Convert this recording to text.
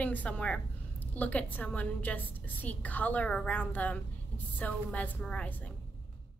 Somewhere, look at someone and just see color around them. It's so mesmerizing.